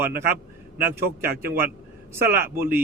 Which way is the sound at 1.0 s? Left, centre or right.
Right.